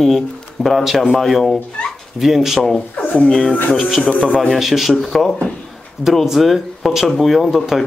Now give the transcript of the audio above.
Bracia mają większą umiejętność przygotowania się szybko, drudzy potrzebują do tego.